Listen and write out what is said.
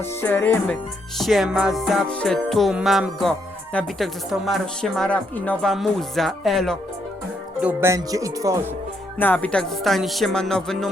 Nasze rymy, siema, zawsze tu mam go. Na bitach został Maro, siema, rap i nowa muza, elo. Tu będzie i tworzy. Na bitach zostanie, siema, nowy numer.